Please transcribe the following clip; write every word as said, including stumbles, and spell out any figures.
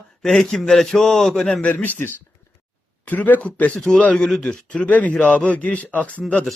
ve hekimlere çok önem vermiştir. Türbe kubbesi tuğla örgülüdür. Türbe mihrabı giriş aksındadır.